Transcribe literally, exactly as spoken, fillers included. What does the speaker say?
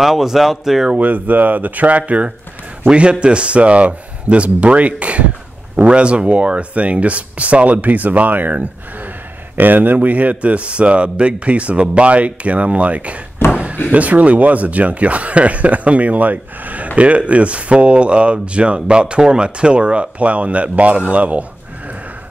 I was out there with uh, the tractor. We hit this, uh, this brake reservoir thing, just solid piece of iron. And then we hit this uh, big piece of a bike, and I'm like, this really was a junkyard. I mean, like, it is full of junk. About tore my tiller up plowing that bottom level.